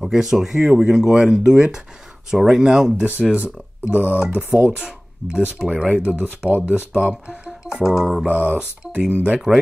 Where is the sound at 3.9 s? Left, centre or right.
Right.